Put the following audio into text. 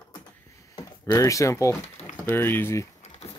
Very simple, very easy.